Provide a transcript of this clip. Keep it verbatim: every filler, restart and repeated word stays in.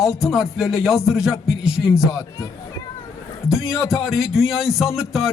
Altın harflerle yazdıracak bir işe imza attı. Dünya tarihi, dünya insanlık tarihi.